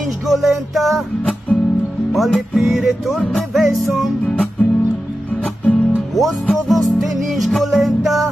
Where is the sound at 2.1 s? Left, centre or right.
Centre.